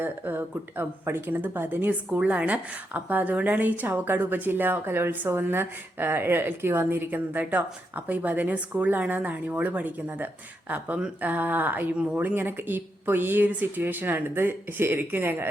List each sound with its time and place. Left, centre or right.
0.0 s a woman's voice: right